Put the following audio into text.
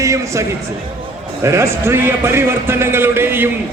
സഹിച്ച് രാഷ്ട്രീയ പരിവർത്തനങ്ങളുടെയും.